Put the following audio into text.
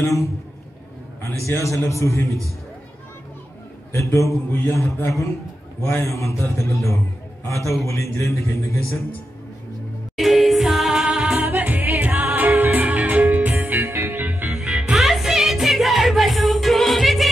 Ani siyaasa labsuufi miti. Iddoon kun guyyaa har'aa kun waa'ee amantaati kan lallabamu. Haa ta'u, waliin jireenya keenya keessatti. Asitti darba cubbuu miti.